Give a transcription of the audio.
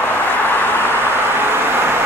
(no speech)